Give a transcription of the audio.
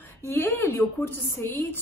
E ele, o Kurt Seyit,